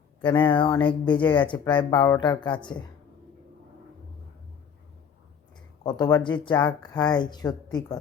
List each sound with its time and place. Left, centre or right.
0.3 s speech: left
5.8 s speech: centre